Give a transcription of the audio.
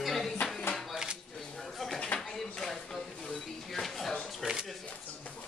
Gonna be doing that while she's doing hers. Okay. I didn't realize both of you would be here, so. That's great. Yeah.